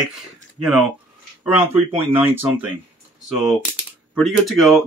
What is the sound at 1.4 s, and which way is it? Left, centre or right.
Speech, centre.